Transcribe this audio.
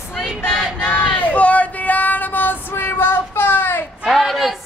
Sleep at night. For the animals we will fight. How to